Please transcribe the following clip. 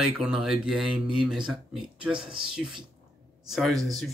Qu'on aurait bien aimé, mais ça, mais tu vois, ça suffit. Sérieux, ça suffit.